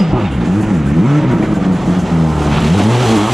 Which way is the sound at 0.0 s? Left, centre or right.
Centre.